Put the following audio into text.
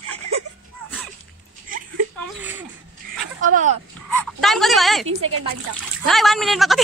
अब टाइम कति भयो? 3 सेकेन्ड बाँकी छ। ल 1 मिनटमा कति?